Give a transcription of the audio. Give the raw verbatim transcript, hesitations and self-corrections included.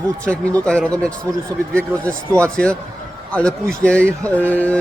Dwóch, trzech minutach Radomiak stworzył sobie dwie groźne sytuacje, ale później e,